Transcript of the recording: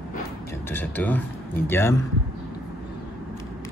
Contoh satu, ni jam.